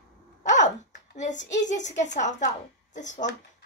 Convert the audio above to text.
Oh, and it's easier to get out of this one.